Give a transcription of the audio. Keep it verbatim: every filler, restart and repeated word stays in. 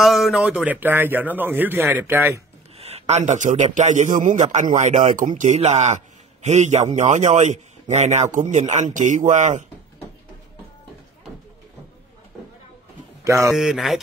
Nói tôi đẹp trai, giờ nó nói Hiếu thứ hai đẹp trai. Anh thật sự đẹp trai dễ thương, muốn gặp anh ngoài đời cũng chỉ là hy vọng nhỏ nhoi. Ngày nào cũng nhìn anh chỉ qua. Trời, nãy.